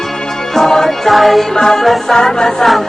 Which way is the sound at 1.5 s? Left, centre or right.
Centre.